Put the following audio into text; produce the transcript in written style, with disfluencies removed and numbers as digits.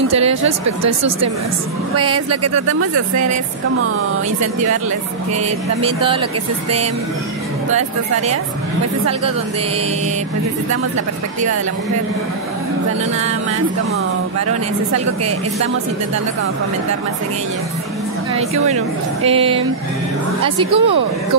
Interés respecto a estos temas? Pues lo que tratamos de hacer es como incentivarles, que también todo lo que es STEM, todas estas áreas, pues es algo donde pues necesitamos la perspectiva de la mujer. O sea, no nada más como varones, es algo que estamos intentando como fomentar más en ellas. Ay, qué bueno. Así como